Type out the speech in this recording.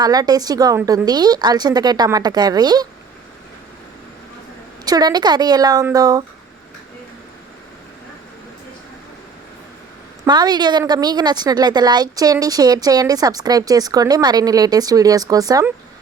చాలా టేస్టీగా ఉంటుంది అలచింతకాయ టమాటా కర్రీ. చూడండి కర్రీ ఎలా ఉందో. మా వీడియో కనుక మీకు నచ్చినట్లయితే లైక్ చేయండి, షేర్ చేయండి, సబ్స్క్రైబ్ చేసుకోండి మరిన్ని లేటెస్ట్ వీడియోస్ కోసం.